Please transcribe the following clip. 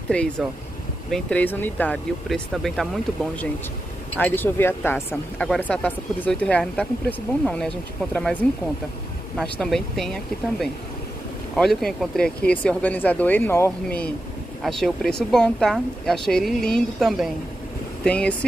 Três, ó. Vem três unidades. E o preço também tá muito bom, gente. Aí, deixa eu ver a taça. Agora, essa taça por R$ 18 não tá com preço bom não, né? A gente encontra mais em conta. Mas também tem aqui também. Olha o que eu encontrei aqui, esse organizador enorme. Achei o preço bom, tá? Achei ele lindo também. Tem esse